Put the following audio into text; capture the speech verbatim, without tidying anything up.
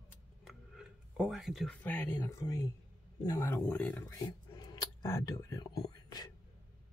Or I can do Friday in a green. No, I don't want it in a green. I'll do it in orange.